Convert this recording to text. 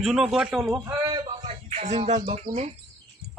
જૂનો ગોટોલો અજીમદાસ બાપુનો.